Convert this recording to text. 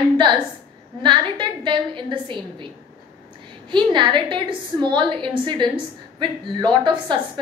And thus narrated them in the same way. He narrated small incidents with lot of suspense.